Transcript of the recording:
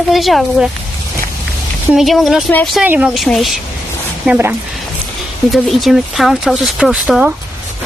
Podejrzewała w ogóle. W sumie gdzie mogę, no w sumie wszędzie mogliśmy iść. Dobra. Widzowie, idziemy tam cały czas prosto.